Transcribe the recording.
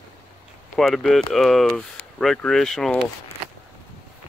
Quite a bit of recreational